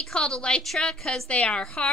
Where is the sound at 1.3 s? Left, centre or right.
Left.